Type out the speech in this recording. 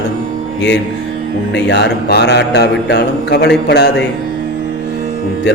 ஏன் உன்னை யாரும் பாராட்டாவிட்டாலும் கவலைப்படாதே. உன்